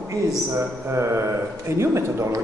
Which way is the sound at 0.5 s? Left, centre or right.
Right.